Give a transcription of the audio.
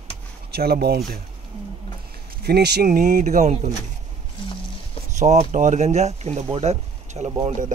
చాలా బాగుంటాయి. ఫినిషింగ్ నీట్గా ఉంటుంది. సాఫ్ట్ ఆర్గంజా, కింద బోర్డర్ చాలా బాగుంటుంది.